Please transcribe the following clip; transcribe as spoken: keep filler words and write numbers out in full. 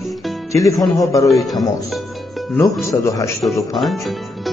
Телефонҳо барои тамос: нӯҳсаду ҳаштоду панҷ.